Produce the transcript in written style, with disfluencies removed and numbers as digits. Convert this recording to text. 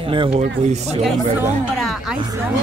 Mejor posición, ¿verdad? Hay sombra, hay sombra.